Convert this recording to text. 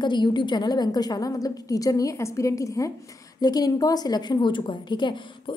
जो YouTube channel है बैंकरशाला, मतलब टीचर नहीं है, एस्पिरेंट ही हैं, लेकिन इनका सिलेक्शन हो चुका है, ठीक है। तो।